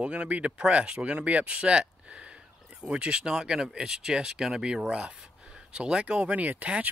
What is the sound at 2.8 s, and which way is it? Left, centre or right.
Speech, centre.